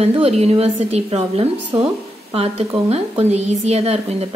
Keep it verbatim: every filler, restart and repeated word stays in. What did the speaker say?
வந்து ஒரு university problem. So பார்த்துக்கோங்க, கொஞ்சம் ஈஸியாக தான் இருக்கும் இந்த.